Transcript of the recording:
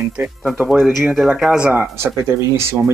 Tanto voi regine della casa sapete benissimo.